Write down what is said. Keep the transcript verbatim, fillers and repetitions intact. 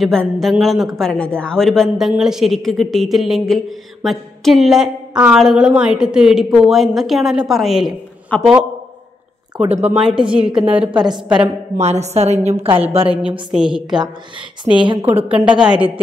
ഒരു ബന്ധങ്ങളെന്നൊക്കെ പറയണത്. ആ ഒരു ബന്ധങ്ങൾ ശരിക്ക് കിട്ടിയിട്ടില്ലെങ്കിൽ മറ്റുള്ള ആളുകളുമായിട്ട് തേടി പോവുക എന്നൊക്കെയാണല്ലോ പറയൽ. അപ്പോൾ കുടുംബമായിട്ട് ജീവിക്കുന്നവർ പരസ്പരം മനസ്സറിഞ്ഞും കൽബറിഞ്ഞും സ്നേഹിക്കുക. സ്നേഹം കൊടുക്കേണ്ട കാര്യത്തിൽ.